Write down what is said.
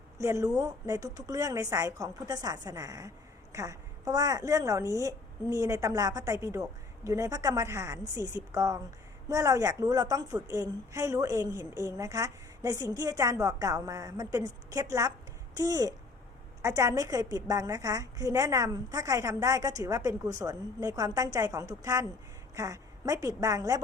เรียนรู้ในทุกๆเรื่องในสายของพุทธศาสนาค่ะ เพราะว่าเรื่องเหล่านี้มีในตำราพระไตรปิฎกอยู่ในพระกรรมฐาน 40 กอง เมื่อเราอยากรู้เราต้องฝึกเองให้รู้เองเห็นเองนะคะ ในสิ่งที่อาจารย์บอกกล่าวมา มันเป็นเคล็ดลับที่ อาจารย์ไม่เคยปิดบังนะคะ คือแนะนำถ้าใครทำได้ก็ถือว่าเป็นกุศลในความตั้งใจของทุกท่านค่ะ ไม่ปิดบังและ